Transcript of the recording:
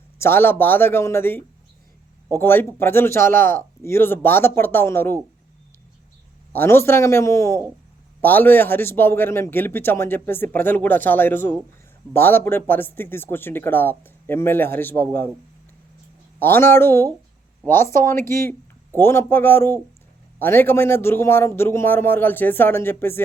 చాలా బాధగా ఉన్నది. ఒకవైపు ప్రజలు చాలా ఈరోజు బాధపడతా ఉన్నారు. అనవసరంగా మేము పాల్వాయి హరీష్ బాబు గారిని మేము గెలిపించామని చెప్పేసి ప్రజలు కూడా చాలా ఈరోజు బాధపడే పరిస్థితికి తీసుకొచ్చింది ఇక్కడ ఎమ్మెల్యే హరీష్ బాబు గారు. ఆనాడు వాస్తవానికి కోనప్ప గారు అనేకమైన దుర్గుమార మార్గాలు చేశాడని చెప్పేసి.